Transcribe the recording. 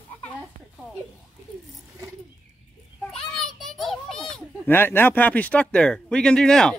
Now Pappy's stuck there. What are you going to do now?